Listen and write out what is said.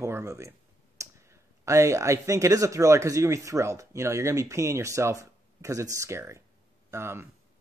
Horror movie. I think it is a thriller because you're going to be thrilled. You know, you're going to be peeing yourself because it's scary.